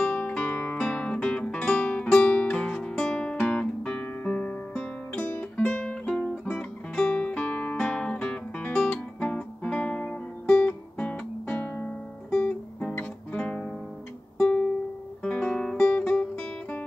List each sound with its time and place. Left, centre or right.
0.0 s guitar: left
2.0 s music: centre
11.0 s guitar: left
15.2 s guitar: centre